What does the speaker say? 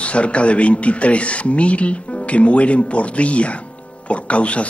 Cerca de 23.000 que mueren por día por causas.